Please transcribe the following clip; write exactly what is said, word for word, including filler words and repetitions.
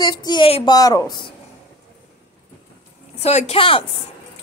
fifty-eight bottles. So it counts.